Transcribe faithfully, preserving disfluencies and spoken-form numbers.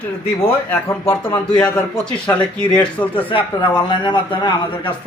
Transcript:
দিব। এখন বর্তমান দুই হাজার পঁচিশ সালে কি রেট চলতেছে, আপনারা অনলাইনের মাধ্যমে আমাদের কাছ।